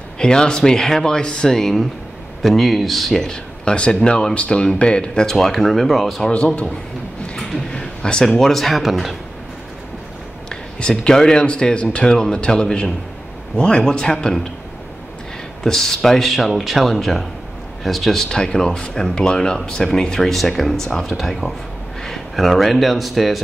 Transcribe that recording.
He asked me, have I seen the news yet? I said, no, I'm still in bed. That's why I can remember I was horizontal. I said, what has happened? He said, go downstairs and turn on the television. Why? What's happened? The Space Shuttle Challenger has just taken off and blown up 73 seconds after takeoff. And I ran downstairs.